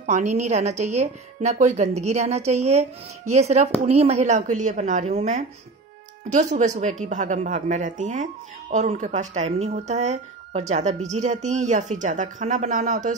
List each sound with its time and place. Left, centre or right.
0.0 s a woman's voice: right